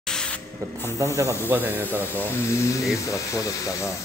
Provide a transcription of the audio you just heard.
그러니까 담당자가 누가 되느냐에 따라서 AS가 주어졌다가.